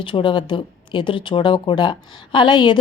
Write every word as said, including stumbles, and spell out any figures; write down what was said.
చూడవద్దు, ఎదురు చూడవు కూడా. అలా ఎదురు.